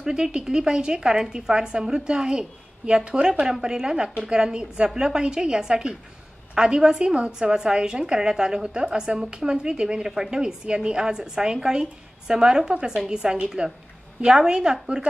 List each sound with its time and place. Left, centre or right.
0.0 s speech: centre